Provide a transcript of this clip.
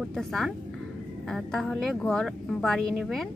করতে চান তাহলে ঘর বাড়িয়ে নেবেন।